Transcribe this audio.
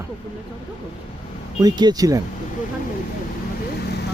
প্রফুল্লচন্দ্র ঘোষ। উনি কে ছিলেন? প্রধানমন্ত্রী আমাদের।